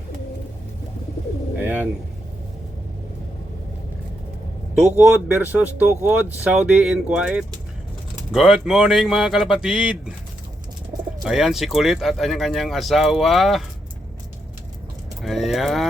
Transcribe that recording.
Ayan. Tukod versus tukod, Saudi in Kuwait. Good morning, mga kalapatid. Ayan si Kulit at ang kanyang asawa. Ayan.